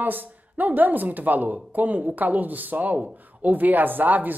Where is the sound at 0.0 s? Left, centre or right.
Right.